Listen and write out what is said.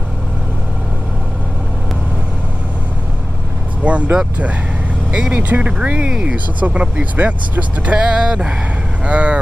It's warmed up to 82 degrees. Let's open up these vents just a tad. All